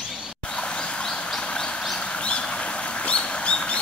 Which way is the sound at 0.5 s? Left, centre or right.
Left.